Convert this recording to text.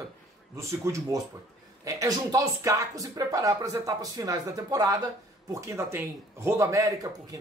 No circuito de Mosport. É juntar os cacos e preparar para as etapas finais da temporada, porque ainda tem Road América, porque